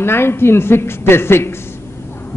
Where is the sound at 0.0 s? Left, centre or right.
Left.